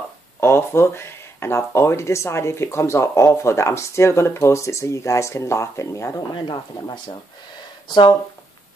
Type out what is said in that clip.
Awful. And I've already decided if it comes out awful that I'm still going to post it so you guys can laugh at me. I don't mind laughing at myself. So.